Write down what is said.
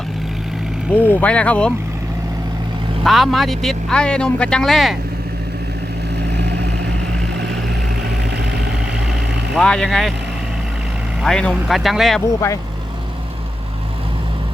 บูไปแล้วครับผม ตามมาติดๆไอ้หนุ่มกระจังแล่ ว่ายังไง ไอ้หนุ่มกระจังแล่บูไป